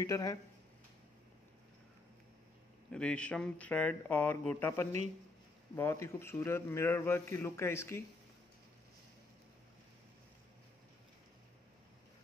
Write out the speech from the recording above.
Metre है। रेशम thread और गोटा पन्नी, बहुत ही खूबसूरत मिरर वर्क की लुक है इसकी।